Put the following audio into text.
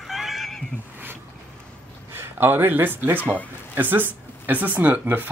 Aber nee, les mal. Es ist eine.